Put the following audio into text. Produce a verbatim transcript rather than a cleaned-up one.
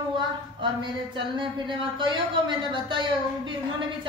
हुआ और मेरे चलने फिरने में कईयों को मैंने बताया, वो भी उन्होंने भी।